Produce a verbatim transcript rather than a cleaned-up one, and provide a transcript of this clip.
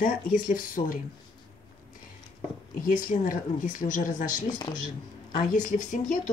Да, если в ссоре. Если, если уже разошлись, тоже. А если в семье, то